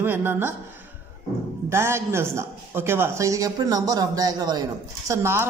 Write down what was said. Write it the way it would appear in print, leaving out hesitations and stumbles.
என்னன்னா டயக்னல்ஸ் தான், ஓகேவா? ஸோ இதுக்கு எப்படி நம்ம ரஃப் டயக்ராம் வரையணும்? ஸோ.